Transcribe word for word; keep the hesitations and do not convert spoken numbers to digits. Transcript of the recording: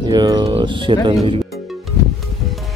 यो सेतो।